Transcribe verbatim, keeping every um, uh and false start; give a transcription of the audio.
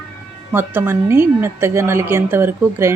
మొత్తం అన్నీ మెత్తగా నలిగేంత వరకు గ్రైండ్.